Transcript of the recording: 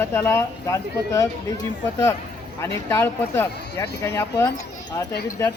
त्याला झांज पथक, लेझिम पथक आणि टाळ पथक या ठिकाणी आपण त्या विद्यार्थी.